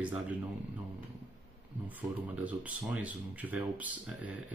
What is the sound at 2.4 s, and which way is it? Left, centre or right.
Speech, centre.